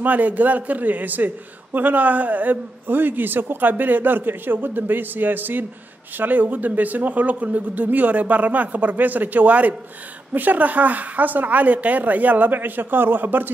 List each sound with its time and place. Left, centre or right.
0.0 s a man's voice: right